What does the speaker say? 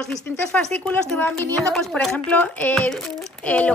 Los distintos fascículos te van viniendo, pues por ejemplo, lo